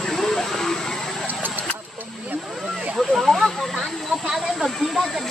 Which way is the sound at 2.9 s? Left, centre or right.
Centre.